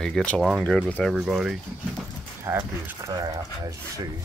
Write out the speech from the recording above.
He gets along good with everybody. Happy as crap, as you see.